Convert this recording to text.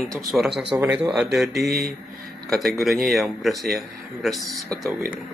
Untuk suara saksofon itu ada di kategorinya yang brass ya, brass atau wind.